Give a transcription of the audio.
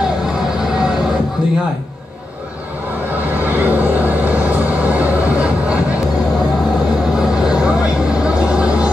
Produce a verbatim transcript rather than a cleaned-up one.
Đình Hải.